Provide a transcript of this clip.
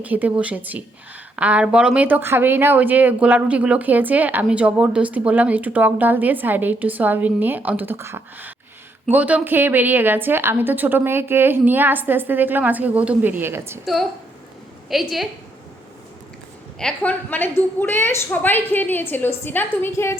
খেতে বসেছি। আর বড় মেয়ে তো খাবেই না, ওই যে গোলা রুটিগুলো খেয়েছে। আমি জবরদস্তি বললাম একটু টক ডাল দিয়ে সাইডে একটু সয়াবিন নিয়ে অন্তত খা। গৌতম খেয়ে বেরিয়ে গেছে। আমি তো ছোটো মেয়েকে নিয়ে আস্তে আস্তে দেখলাম আজকে গৌতম বেরিয়ে গেছে। তো এই যে এখন মানে দুপুরে সবাই খেয়ে নিয়েছে লস্যি, না তুমি খেয়েছো?